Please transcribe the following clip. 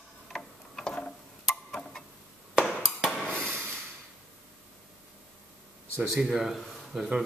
So see there's got a